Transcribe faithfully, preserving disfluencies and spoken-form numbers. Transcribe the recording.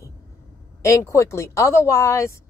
And quickly. Otherwise,